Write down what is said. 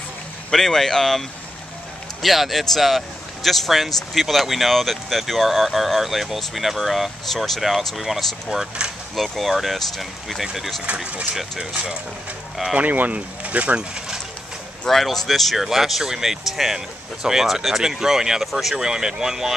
But anyway, yeah, it's just friends, people that we know that do our art labels. We never source it out, so we want to support local artists, and we think they do some pretty cool shit too. So, 21 different varietals this year. Last year we made 10. That's a lot. It's been growing. Yeah, the first year we only made one wine.